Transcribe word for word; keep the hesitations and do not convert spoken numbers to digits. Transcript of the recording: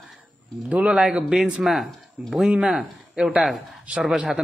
धुलो लागेको बेन्चमा, भुइँमा एउटा सर्वसाधारण।